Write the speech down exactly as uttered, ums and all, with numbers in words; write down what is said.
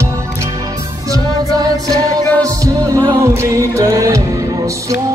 就在这个时候，你对我说。